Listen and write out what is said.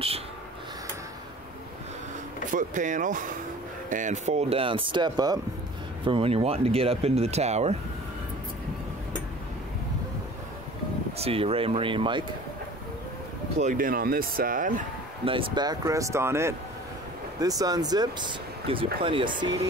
Foot panel and fold down step up for when you're wanting to get up into the tower. See your Raymarine mic plugged in on this side. Nice backrest on it. This unzips, gives you plenty of seating.